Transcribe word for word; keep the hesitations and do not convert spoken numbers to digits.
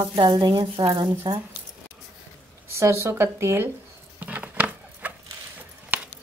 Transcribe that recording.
नमक डाल देंगे स्वाद अनुसार, सरसों का तेल।